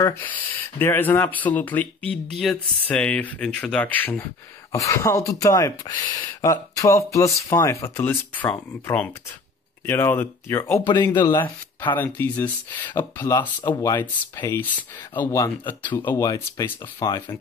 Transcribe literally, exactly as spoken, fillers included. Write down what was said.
There is an absolutely idiot-safe introduction of how to type uh, twelve plus five at the Lisp prompt. You know, that you're opening the left parenthesis, a plus, a white space, a one, a two, a white space, a five, and